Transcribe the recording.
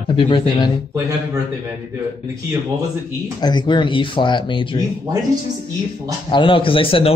Happy birthday, Manny. Play Happy Birthday, Manny. Do it. In the key of, what was it, E? I think we were in E flat major. E? Why did you choose E flat? I don't know, because I said no.